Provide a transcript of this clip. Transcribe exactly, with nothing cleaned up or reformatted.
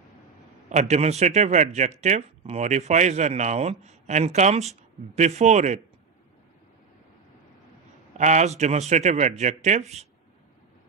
A demonstrative adjective modifies a noun and comes before it, as demonstrative adjectives.